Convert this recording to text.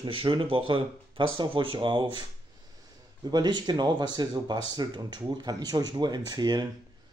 Eine schöne Woche. Passt auf euch auf. Überlegt genau, was ihr so bastelt und tut. Kann ich euch nur empfehlen.